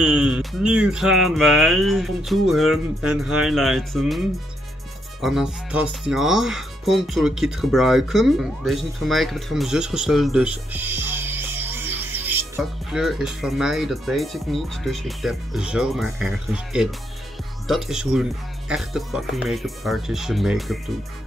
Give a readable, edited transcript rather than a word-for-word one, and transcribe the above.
Nu gaan wij contouren en highlighten. Anastasia contour kit gebruiken. Deze is niet van mij, ik heb het van mijn zus gestolen, dus welke kleur is van mij, dat weet ik niet. Dus ik tap zomaar ergens in. Dat is hoe een echte fucking make-up artist zijn make-up doet.